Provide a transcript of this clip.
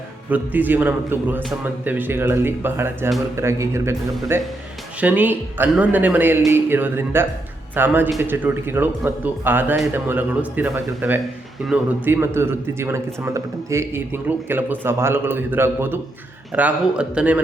ವೃತ್ತಿ ಜೀವನ ಮತ್ತು ಗೃಹ ಸಂಬಂಧಿತ ವಿಷಯಗಳಲ್ಲಿ ಬಹಳ ಜಾಗರೂಕರಾಗಿ ಇರಬೇಕಾಗುತ್ತದೆ. ಶನಿ 11ನೇ ಮನೆಯಲ್ಲಿ ಇರೋದರಿಂದ ಸಾಮಾಜಿಕ ಚಟುವಟಿಕೆಗಳು ಮತ್ತು ಆದಾಯದ ಮೂಲಗಳು ಸ್ಥಿರವಾಗಿರ್ತವೆ. ಇನ್ನು ವೃತ್ತಿ ಮತ್ತು ವೃತ್ತಿ ಜೀವನಕ್ಕೆ ಸಂಬಂಧಪಟ್ಟಂತೆ ಈ ತಿಂಗಳು ಕೆಲವು ಸವಾಲುಗಳು ಎದುರಾಗಬಹುದು. ರಾಹು 10ನೇ ಮನೆ.